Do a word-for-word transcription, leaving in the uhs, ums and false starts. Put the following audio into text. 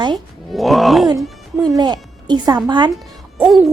หมื่นหมื่นแหละ อีกสามพันโอ้